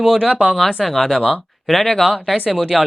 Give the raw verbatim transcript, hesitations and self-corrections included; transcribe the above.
မိုအတွက်ပေါင်ငါးဆယ့်ငါးသန်းမှာ United ကတိုက်စစ်မှူးတယောက်။